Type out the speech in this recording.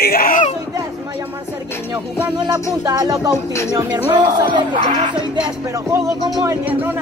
Soy Des, me llaman Sergiño, jugando en la punta a lo Coutinho. Mi hermano sabe que yo no soy Des, pero juego como el que.